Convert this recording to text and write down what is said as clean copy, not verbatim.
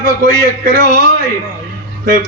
કોઈએ કર્યો હોય તો.